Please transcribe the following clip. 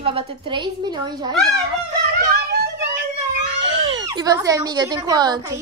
Vai bater 3 milhões já já. E você, amiga, tem quanto?